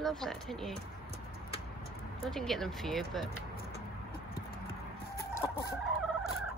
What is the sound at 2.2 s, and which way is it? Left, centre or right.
Speech, centre.